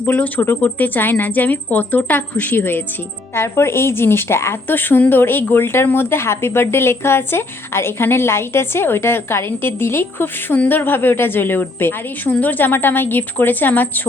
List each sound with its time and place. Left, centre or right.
0.0 s a woman's voice: left
3.3 s a woman's voice: left